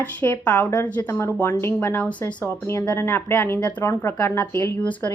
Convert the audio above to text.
છે પાવડર જે તમારું બોન્ડિંગ બનાવશે સોપની અંદર. અને આપણે આની અંદર ત્રણ પ્રકારના તેલ યુઝ કરી.